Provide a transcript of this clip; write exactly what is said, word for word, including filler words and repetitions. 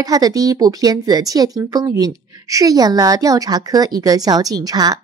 他的第一部片子《窃听风云》饰演了调查科一个小警察。